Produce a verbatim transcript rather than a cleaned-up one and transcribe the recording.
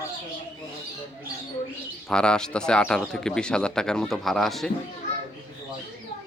ভাড়া আসতেছে আঠারো থেকে বিশ হাজার টাকার মতো ভাড়া আসে।